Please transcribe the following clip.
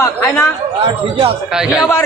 খায় না? খাই, খাই। আবার।